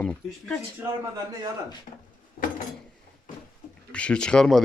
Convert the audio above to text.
Hiçbir şey çıkarmadı anne, yalan. Bir şey çıkarmadı.